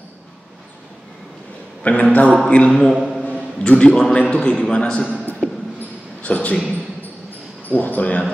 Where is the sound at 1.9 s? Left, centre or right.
Left.